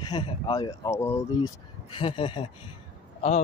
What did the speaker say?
All oldies.